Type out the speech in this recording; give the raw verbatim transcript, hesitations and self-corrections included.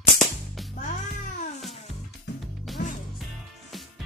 Bam! Nice.